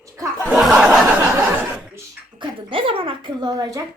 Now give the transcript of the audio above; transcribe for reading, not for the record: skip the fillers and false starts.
Çıkar. Bu kadın ne zaman akıllı olacak?